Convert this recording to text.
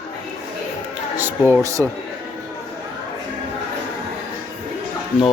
Sports.